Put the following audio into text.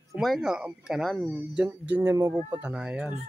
Kumain ka, ang kanan. Diyan yan mapupatanayan.